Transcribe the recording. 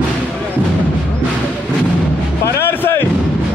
Pararse ahí.